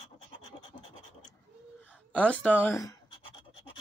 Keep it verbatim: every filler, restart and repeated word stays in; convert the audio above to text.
A star.